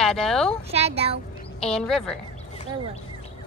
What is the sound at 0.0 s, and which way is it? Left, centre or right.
Speech, centre.